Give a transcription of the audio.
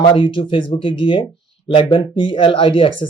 আমার ইউটিউব ফেসবুকে গিয়ে লিখবেন PLID access.